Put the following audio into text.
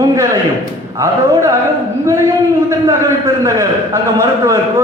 உங்களையும் அதோடு உங்களையும் முதிர்ந்த அகவை பெருந்தகர் அங்க மருத்துவர்.